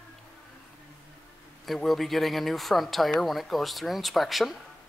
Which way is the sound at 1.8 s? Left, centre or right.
Centre.